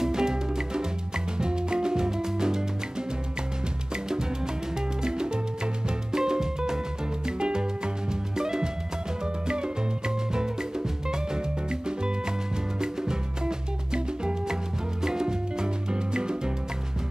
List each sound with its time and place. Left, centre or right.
0.0 s music: right
4.7 s music: right